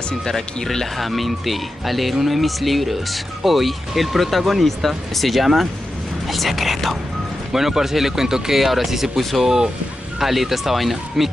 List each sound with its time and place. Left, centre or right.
0.2 s speech: centre
0.9 s speech: centre
7.5 s speech: centre
8.5 s speech: centre
10.1 s speech: centre